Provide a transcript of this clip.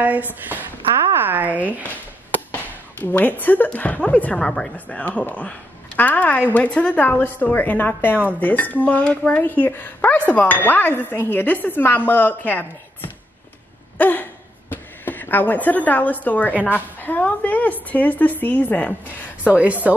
Guys, I went to the, let me turn my brightness down, hold on. I went to the dollar store and I found this mug right here. First of all, why is this in here? This is my mug cabinet. I went to the dollar store and I found this, 'Tis the season. So it's so